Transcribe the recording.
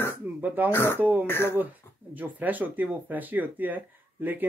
बताऊंगा तो मतलब जो फ्रेश होती है वो फ्रेश ही होती है, लेकिन।